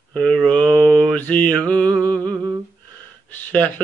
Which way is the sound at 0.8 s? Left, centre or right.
Centre.